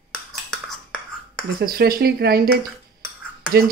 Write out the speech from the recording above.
This is freshly grinded ginger.